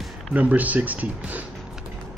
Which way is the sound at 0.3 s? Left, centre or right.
Right.